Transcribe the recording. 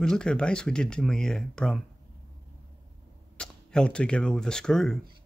We look at her base, we did, didn't we? Yeah, Brumm. Held together with a screw.